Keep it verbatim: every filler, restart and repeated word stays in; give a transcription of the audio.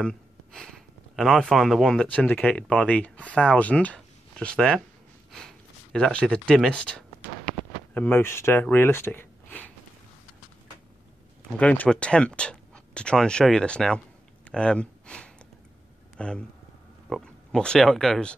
Um, and I find the one that's indicated by the thousand just there is actually the dimmest and most uh, realistic. I'm going to attempt to try and show you this now, um, um, but we'll see how it goes.